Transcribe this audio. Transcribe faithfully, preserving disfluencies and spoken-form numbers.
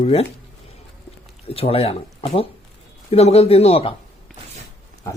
മുഴുവൻ ചുളയാണ്. അപ്പം ഇത് നമുക്കൊന്ന് തിന്ന് നോക്കാം.